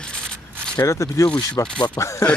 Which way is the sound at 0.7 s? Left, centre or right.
Left.